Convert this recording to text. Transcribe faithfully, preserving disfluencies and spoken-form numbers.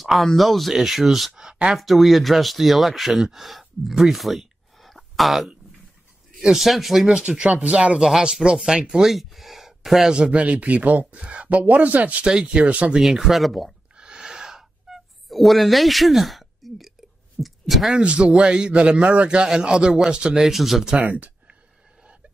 On those issues after we address the election briefly. Uh, essentially, Mister Trump is out of the hospital, thankfully, prayers of many people. But what is at stake here is something incredible. When a nation turns the way that America and other Western nations have turned,